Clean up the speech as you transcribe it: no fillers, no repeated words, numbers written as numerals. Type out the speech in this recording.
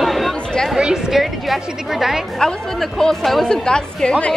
Was dead. Were you scared? Did you actually think we were dying? I was with Nicole, so I wasn't that scared.